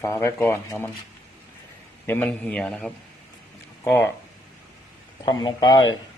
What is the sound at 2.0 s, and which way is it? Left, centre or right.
Speech, centre.